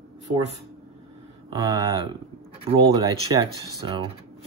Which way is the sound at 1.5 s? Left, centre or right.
Centre.